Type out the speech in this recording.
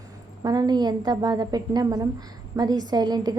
మనల్ని ఎంత బాధ పెట్టినా మనం మరి సైలెంట్గా.